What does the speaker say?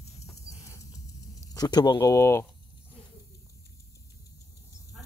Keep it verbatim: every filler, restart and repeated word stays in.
그렇게 반가워.